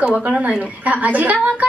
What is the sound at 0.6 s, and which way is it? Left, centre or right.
Speech, right.